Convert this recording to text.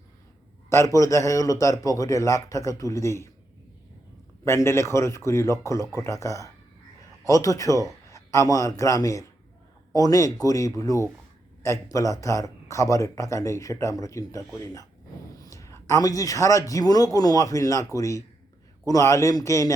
তারপরে দেখা গেল তার পকেটে লাখ টাকা তুলে দিই, প্যান্ডেলে খরচ করি লক্ষ লক্ষ টাকা, অথচ আমার গ্রামের অনেক গরিব লোক একবেলা তার খাবারের টাকা নেই, সেটা আমরা চিন্তা করি না। আমি যদি সারা জীবনেও কোনো মাহফিল না করি, কোনো আলেমকে এনে।